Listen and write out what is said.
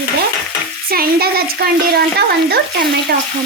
ಇದೆ. ಸಣ್ಣದಾಗಿ ಹಚ್ಕೊಂಡಿರೋಂಥ ಒಂದು ಟೊಮೆಟೊ ಹಾಕೊಂಡು.